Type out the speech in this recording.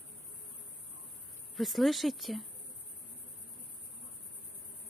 Вы слышите?